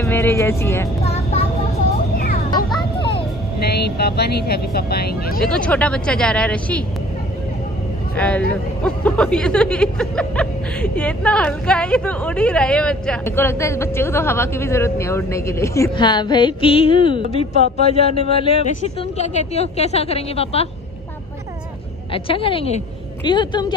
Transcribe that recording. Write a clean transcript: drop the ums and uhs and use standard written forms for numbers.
मेरे जैसी है। पापा हो गया? पापा थे? नहीं, पापा नहीं थे, अभी पापा आएंगे। देखो छोटा बच्चा जा रहा है रशी। हेलो। ये इतना हल्का है, ये तो उड़ ही रहा है ये बच्चा। मेरे को लगता है इस बच्चे को तो हवा की भी जरूरत नहीं है उड़ने के लिए। हाँ भाई पीहू, अभी पापा जाने वाले हैं। रशी तुम क्या कहती हो, कैसा करेंगे पापा? पापा अच्छा करेंगे। पीहू तुम क्या?